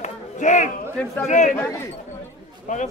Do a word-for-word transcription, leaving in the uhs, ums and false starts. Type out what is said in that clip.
Jim! Jim staat weer binnen.